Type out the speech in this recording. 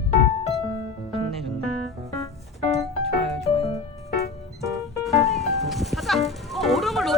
좋네, 좋네. 좋아요, 좋아요. 가자. 얼음을 넣.